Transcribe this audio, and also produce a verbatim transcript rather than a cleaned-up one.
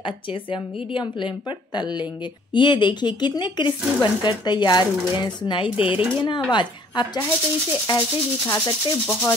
अच्छे से हम मीडियम फ्लेम पर तल लेंगे। ये देखिए कितने क्रिस्पी बनकर तैयार हुए हैं, सुनाई दे रही है ना आवाज़। आप चाहे तो इसे ऐसे भी खा सकते हैं, बहुत।